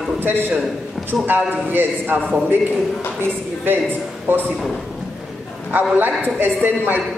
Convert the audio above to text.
Protection throughout the years and for making this event possible. I would like to extend my